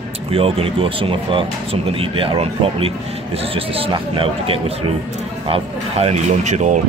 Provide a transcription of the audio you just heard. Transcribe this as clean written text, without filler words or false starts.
We are going to go somewhere for something to eat later on properly. This is just a snack now to get us through. I've had any lunch at all.